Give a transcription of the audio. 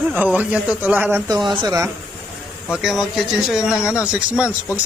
Oh, huwag niyo tutularan to mga sir ha. Huwag kayo mag-change oil ng ano, 6 months. Pag